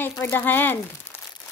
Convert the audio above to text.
For the hand.